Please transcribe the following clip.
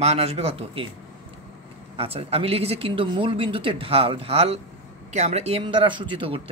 মান আসবে কত? এ। আচ্ছা, আমি লিখেছি কিন্তু মূল বিন্দুতে ঢাল, ঢালকে আমরা এম দ্বারা সূচিত করতে।